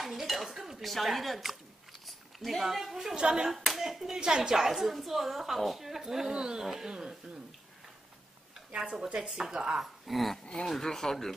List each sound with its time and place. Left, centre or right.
0.0 s dishes: centre
3.4 s speech: centre
8.7 s speech: centre
10.4 s speech: left
10.7 s speech: centre